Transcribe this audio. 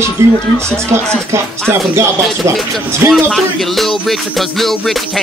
V103, 6 o'clock, 6 o'clock. It's time for the God Box to rock. It's V103. Get a little richer, cause Lil Richie can't.